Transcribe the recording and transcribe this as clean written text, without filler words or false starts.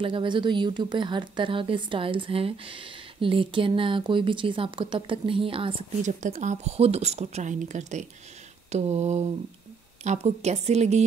लगा। वैसे तो यूट्यूब पे हर तरह के स्टाइल्स हैं, लेकिन कोई भी चीज़ आपको तब तक नहीं आ सकती जब तक आप ख़ुद उसको ट्राई नहीं करते। तो आपको कैसे लगी?